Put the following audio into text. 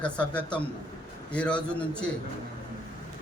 సభ్యత్వం ఈ రోజు నుంచి.